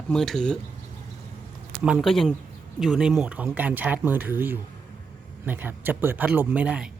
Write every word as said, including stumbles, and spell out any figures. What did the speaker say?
มือถือ มันก็ยังอยู่ในโหมดของการชาร์จมือถืออยู่นะครับ จะเปิดพัดลมไม่ได้